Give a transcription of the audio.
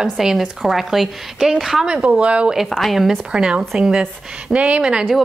I'm saying this correctly. Again, comment below if I am mispronouncing this name, and I do